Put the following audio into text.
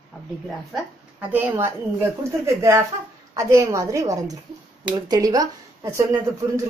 அப்படி கிராஃபை அதே மாதிரி இங்கே கொடுத்துருக்க கிராஃபை அதே மாதிரி வரைஞ்சிருக்கும். உங்களுக்கு தெளிவாக நான் சொன்னது புரிஞ்சு.